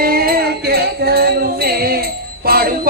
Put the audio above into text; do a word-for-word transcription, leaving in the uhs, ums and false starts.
கேட்கணுமே பாடும்.